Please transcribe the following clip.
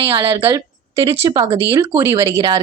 பண்ணையாளர்கள் திருச்சி பகுதியில் கூறி வருகிறார்கள்.